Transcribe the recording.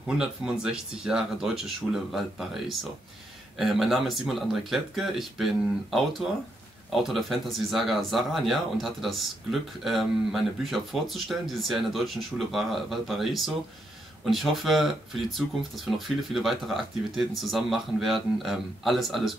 165 Jahre Deutsche Schule Valparaiso. Mein Name ist Simon André Kletke, ich bin Autor der Fantasy-Saga Sarania und hatte das Glück, meine Bücher vorzustellen, dieses Jahr in der Deutschen Schule Valparaiso. Und ich hoffe für die Zukunft, dass wir noch viele, viele weitere Aktivitäten zusammen machen werden. Alles, alles